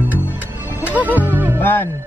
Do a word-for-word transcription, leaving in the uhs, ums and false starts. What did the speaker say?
Van.